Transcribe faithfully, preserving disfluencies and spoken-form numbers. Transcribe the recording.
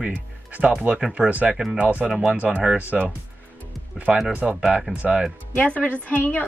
We stop looking for a second and all of a sudden one's on her, so we find ourselves back inside. Yeah, so we're just hanging out.